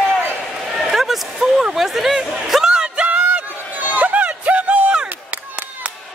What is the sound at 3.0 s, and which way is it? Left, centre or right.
Music, right.